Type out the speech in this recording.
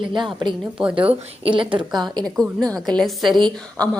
இல்லை அப்படின்னு போதும். இல்லை துர்கா, எனக்கு ஒன்றும் ஆகலை. சரி ஆமாம்.